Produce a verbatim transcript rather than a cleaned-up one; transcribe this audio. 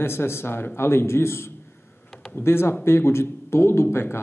Necessário, além disso, o desapego de todo o pecado.